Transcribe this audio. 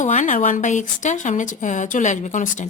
One R one by extra সামনে চলে আসবে কনস্ট্যান্ট।